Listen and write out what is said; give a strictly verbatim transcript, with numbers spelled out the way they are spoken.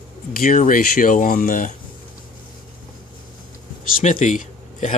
Gear ratio on the Smithy, it